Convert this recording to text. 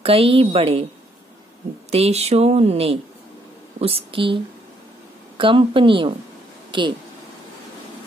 कई बड़े देशों ने उसकी कंपनियों के।